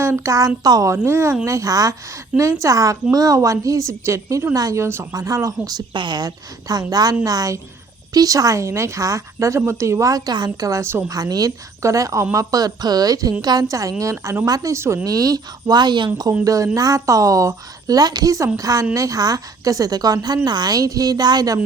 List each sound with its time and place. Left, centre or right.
0.0 s a woman's voice: right
1.0 s speech: right
1.5 s a woman's voice: right
4.5 s a woman's voice: right
4.8 s speech: right
5.1 s a woman's voice: right
10.7 s speech: right
11.1 s a woman's voice: right
14.4 s a woman's voice: right
15.0 s a woman's voice: right
16.4 s a woman's voice: right
18.5 s a woman's voice: right